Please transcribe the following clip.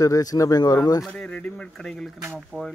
சின்ன பையங்க வரும்போது. அந்த மாதிரி ரெடிமேட் கடைகளுக்கு நம்ம போய்.